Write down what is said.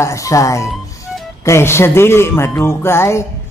Say. Kay sa dili madugay.